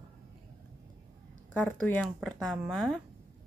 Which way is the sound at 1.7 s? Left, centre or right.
Centre.